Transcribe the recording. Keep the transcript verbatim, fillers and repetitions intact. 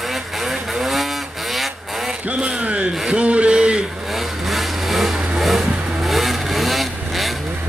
Come on, Cody.